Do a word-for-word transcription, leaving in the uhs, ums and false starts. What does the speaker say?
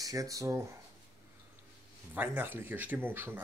Jetzt so weihnachtliche Stimmung schon.